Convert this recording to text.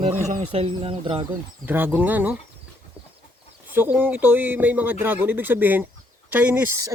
Meron siyang style na ano, dragon. Dragon nga, no? So kung ito ay may mga dragon, ibig sabihin Chinese.